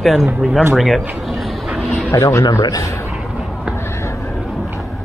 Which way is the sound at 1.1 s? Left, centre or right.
Centre.